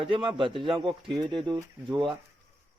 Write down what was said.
હજે મારા ભત્રીજા કોક થયું તે તું જોવા.